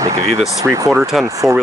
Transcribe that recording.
You can view this 3/4 ton four-wheel